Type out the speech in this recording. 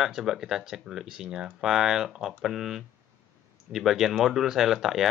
Coba kita cek dulu isinya. File, open. Di bagian modul saya letak ya.